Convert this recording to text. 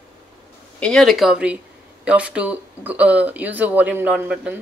In your recovery, you have to use the volume down button.